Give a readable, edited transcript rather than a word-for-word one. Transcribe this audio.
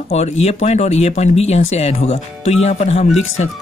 और ये पॉइंट और ये पॉइंट भी यहाँ से ऐड होगा। तो यहाँ पर हम लिख सकते।